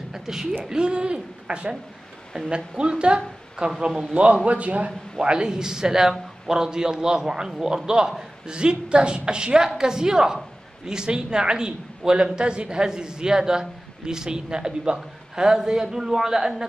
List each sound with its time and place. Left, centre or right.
0.1 s speech: centre
0.7 s a woman's voice: right
2.8 s a woman's voice: right
5.2 s a woman's voice: right